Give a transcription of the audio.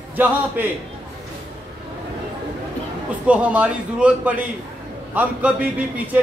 जहां पे उसको हमारी ज़रूरत पड़ी, हम कभी भी पीछे।